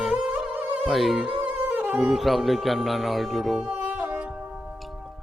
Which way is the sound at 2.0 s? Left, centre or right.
Centre.